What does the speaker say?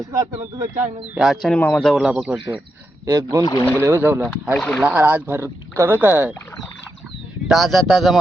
जाताना तुझा चॅनल. अचानक मामा जवला पकडतोय. एक गुण घेऊन गेले हो जवला. हाय की लाल आज भर कर काय ताजा ताजा.